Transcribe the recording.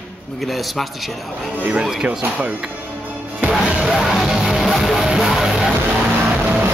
We're gonna smash the shit out of it. Are you ready to kill some folk?